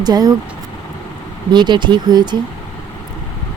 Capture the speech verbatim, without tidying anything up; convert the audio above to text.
যাই হোক, বিয়েটা ঠিক হয়েছে।